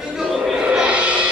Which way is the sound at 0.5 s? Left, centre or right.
Right.